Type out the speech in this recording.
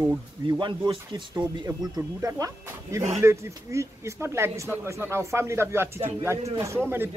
We want those kids to be able to do that one. If relative, it's not like it's not our family that we are teaching. We are teaching so many.